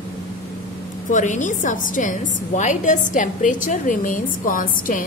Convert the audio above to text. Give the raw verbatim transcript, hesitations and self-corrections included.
For any substance, why does temperature remains constant?